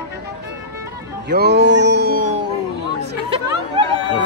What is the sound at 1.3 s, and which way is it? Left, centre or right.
Mantra, right.